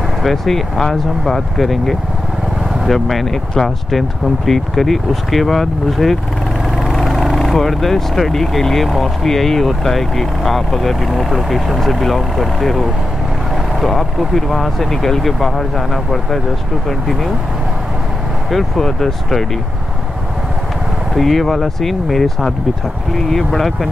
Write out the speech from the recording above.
वैसे ही आज हम बात करेंगे, जब मैंने class 10th complete करी उसके बाद मुझे फर्दर स्टडी के लिए मोस्टली यही होता है कि आप अगर रिमोट लोकेशन से बिलोंग करते हो तो आपको फिर वहाँ से निकल के बाहर जाना पड़ता है just to continue your further study. तो ये वाला सीन मेरे साथ भी था। इसलिए ये बड़ा।